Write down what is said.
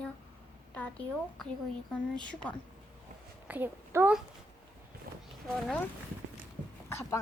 라디오, 그리고 이거는 수건, 그리고 또 이거는 가방.